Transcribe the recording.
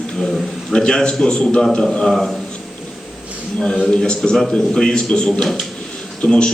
Радянського солдата, а, як сказати, українського солдата. Тому що